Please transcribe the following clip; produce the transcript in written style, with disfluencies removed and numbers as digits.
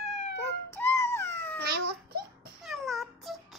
Milotic. Milotic.